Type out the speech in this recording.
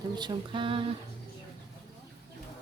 ท่านผู้ชมค่ะ